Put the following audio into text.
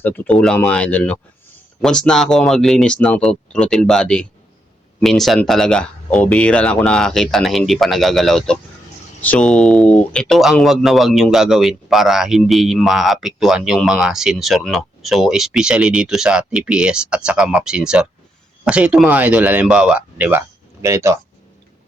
Sa totoo lang, mga idol, no. Once na ako maglinis ng throttle body, minsan talaga o bihira lang ako nakakita na hindi pa nagagalaw to. So, ito ang wag na wag niyong gagawin para hindi maapektuhan yung mga sensor, no. So, especially dito sa TPS at saka map sensor. Kasi ito, mga idol, halimbawa, 'di ba? Ganito.